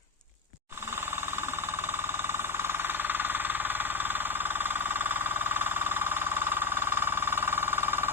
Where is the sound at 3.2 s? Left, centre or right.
Right.